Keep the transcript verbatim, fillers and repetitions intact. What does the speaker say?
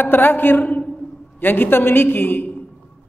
Terakhir yang kita miliki.